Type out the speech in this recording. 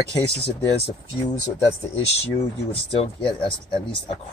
Cases, if there's a fuse or that's the issue, you would still get at least a